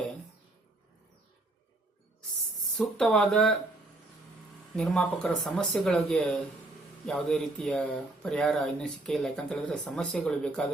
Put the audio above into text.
ಸೂಕ್ತವಾದ ನಿರ್ಮಾಪಕರ ಸಮಸ್ಯೆಗಳಿಗೆ ಯಾವುದೇ ರೀತಿಯ ಪರಿಹಾರ ಇನ್ನೂ ಸಿಕ್ಕೇ ಇಲ್ಲ. ಯಾಕಂತ ಹೇಳಿದ್ರೆ ಸಮಸ್ಯೆಗಳು ಬೇಕಾದ.